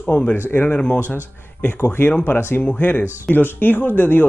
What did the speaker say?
Hombres eran hermosas, escogieron para sí mujeres. Y los hijos de Dios